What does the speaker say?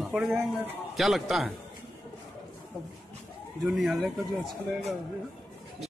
पड़ जाएंगे। क्या लगता है? अब जो न्यायालय को जो अच्छा लगेगा वही।